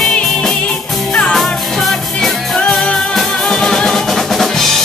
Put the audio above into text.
Are possible.